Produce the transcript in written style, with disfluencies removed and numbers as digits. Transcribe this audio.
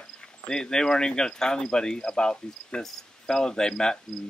They weren't even going to tell anybody about this fellow they met in